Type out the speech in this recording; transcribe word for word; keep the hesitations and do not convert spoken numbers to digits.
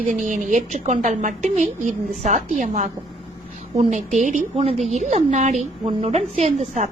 நீ ஏற்றுக்கொண்டால் மட்டுமே இது சாத்தியமாகும். உன்னை தேடி உனது இல்லம் நாடி உன்னுடன் சேர்ந்து.